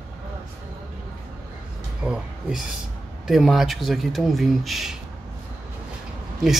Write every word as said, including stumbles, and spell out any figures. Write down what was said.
Ó, esses temáticos aqui estão vinte. Esse